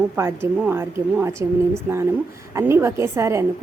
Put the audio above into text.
పాద్యము, ఆర్ఘ్యము, ఆచమనీయము, స్నానము అన్నీ ఒకేసారి.